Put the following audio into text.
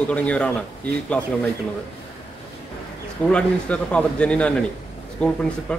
തുടങ്ങിയവരാണ് ഈ ക്ലാസുകൾ നയിക്കുന്നത്. School administrator Father Jenin Antony, school principal.